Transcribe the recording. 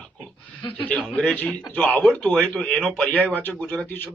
રાખો, જેથી અંગ્રેજી જો આવડતું હોય તો એનો પર્યાયવાચક ગુજરાતી શબ્દ.